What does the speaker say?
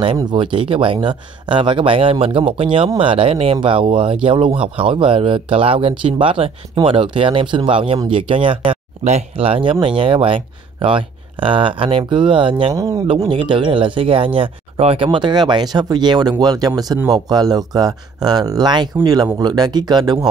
Nãy mình vừa chỉ các bạn nữa. Và các bạn ơi, mình có một cái nhóm mà để anh em vào giao lưu học hỏi về Cloud Genshin Impact. Nếu mà được thì anh em xin vào nha, mình duyệt cho nha. Đây là nhóm này nha các bạn. Rồi anh em cứ nhắn đúng những cái chữ này là sẽ ra nha. Rồi cảm ơn tất cả các bạn xem video, đừng quên là cho mình xin một lượt like cũng như là một lượt đăng ký kênh để ủng hộ.